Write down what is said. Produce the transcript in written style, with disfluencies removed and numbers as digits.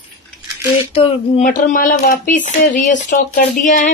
एक तो मटर माला वापिस से रीस्टॉक कर दिया है।